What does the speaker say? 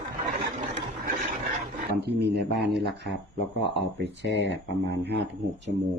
ตอนที่มีในบ้านนี่แหละครับ แล้วก็เอาไปแช่ประมาณ 5-6 ชั่วโมง